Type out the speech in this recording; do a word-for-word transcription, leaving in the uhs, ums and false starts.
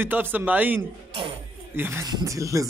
طب سمعيني يا بنت.